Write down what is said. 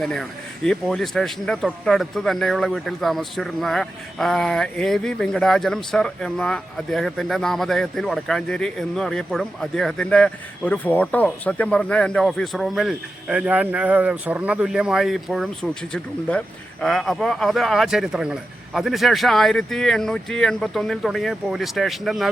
തന്നെയാണ്. ഈ പോലീസ് സ്റ്റേഷന്റെ തൊട്ടടുത്ത് തന്നെയുള്ള വീട്ടിൽ താമസിച്ചിരുന്ന AV Venkatachalam sir എന്ന അദ്ദേഹത്തിന്റെ നാമധേയത്തിൽ വടക്കാഞ്ചേരി എന്നും അറിയപ്പെടും. അദ്ദേഹത്തിന്റെ ഒരു ഫോട്ടോ സത്യം പറഞ്ഞാൽ എന്റെ ഓഫീസ് റൂമിൽ ഞാൻ സ്വർണ്ണതുല്യമായി ഇപ്പോഴും സൂക്ഷിച്ചിട്ടുണ്ട്. അപ്പോൾ അത് ആ ചരിത്രങ്ങൾ. അതിനുശേഷം 1881 തുടങ്ങിയ പോലീസ് സ്റ്റേഷന്റെ